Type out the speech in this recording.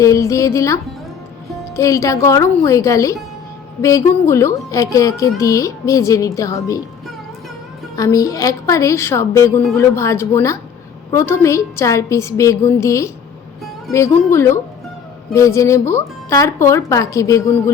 তেল দিয়ে দিলাম। তেলটা গরম হয়ে গেলে বেগুনগুলো একে একে দিয়ে ভেজে নিতে হবে। আমি একবারে সব বেগুনগুলো ভাজবো না, প্রথমে 4 পিস বেগুন দিয়ে বেগুনগুলো ভেজে নেব, তারপর বাকি বেগুনগুলো।